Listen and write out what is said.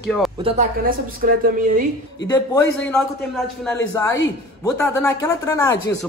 Aqui, ó. Vou tá tacando essa bicicleta minha aí. E depois aí, na hora que eu terminar de finalizar aí, vou tá dando aquela treinadinha, só.